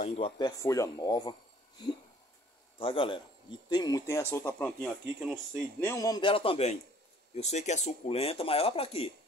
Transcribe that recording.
Indo até folha nova. Tá, galera? E tem essa outra plantinha aqui que eu não sei nem o nome dela também. Eu sei que é suculenta, mas olha pra aqui.